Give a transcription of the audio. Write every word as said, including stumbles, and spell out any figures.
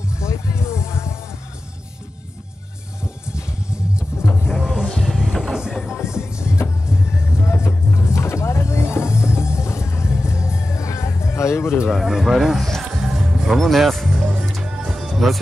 Aí, gurizada, agora vamos nessa. Nós